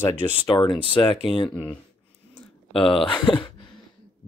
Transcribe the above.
I'd just start in second and